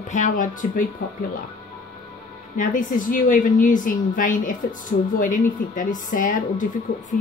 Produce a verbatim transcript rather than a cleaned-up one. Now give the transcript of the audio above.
Power to be popular. Now, this is you even using vain efforts to avoid anything that is sad or difficult for